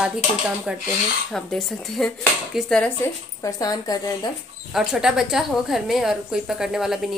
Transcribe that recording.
बाद ही कोई काम करते हैं। आप देख सकते हैं किस तरह से परेशान कर रहे हैं एकदम। और छोटा बच्चा हो घर में और कोई पकड़ने वाला भी नहीं।